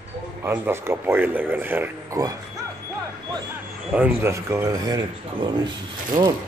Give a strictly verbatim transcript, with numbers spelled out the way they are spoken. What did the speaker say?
Antasko pojille vielä herkkua? Antasko vielä herkkua, missä se on?